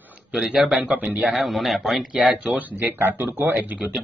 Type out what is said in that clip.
जो reserve bank of India है उन्होंने अपॉइंट किया है जोश जे काटूर को एग्जीक्यूटिव।